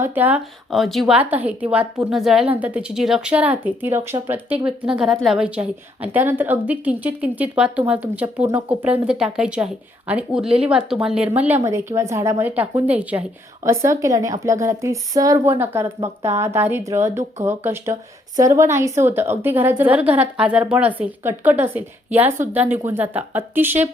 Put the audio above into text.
त्या जी वात आहे ती वात पूर्ण जळाल्यानंतर त्याची जी रक्षा राहते ती रक्षा प्रत्येक व्यक्तीनं घरात लावायची आहे आणि त्यानंतर अगदी किंचित किंचित वात तुम्हाला तुमच्या पूर्ण कोपऱ्यांमध्ये टाकायची आहे आणि उरलेली वात तुम्हाला निर्मल्यामध्ये किंवा झाडामध्ये टाकून द्यायची आहे. असं केल्याने आपल्या घरातील सर्व नकारात्मकता, दारिद्र्य, दुःख, कष्ट सर्व नाहीसं होतं. अगदी घरात जर घरात आजारपण असेल, कटकट असेल, यासुद्धा निघून जाता. अतिशय.